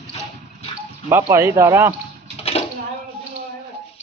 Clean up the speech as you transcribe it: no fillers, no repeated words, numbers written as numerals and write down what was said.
Bapa Sitaram.